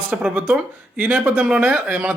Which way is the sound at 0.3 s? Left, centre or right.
Right.